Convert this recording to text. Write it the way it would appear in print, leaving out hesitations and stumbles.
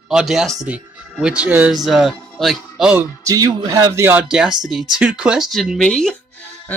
Audacity, which is like, oh, do you have the audacity to question me?